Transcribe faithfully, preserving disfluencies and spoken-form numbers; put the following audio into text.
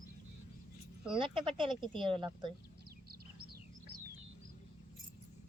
नट्ट्यापट्ट्याला किती वेळ लागतोय?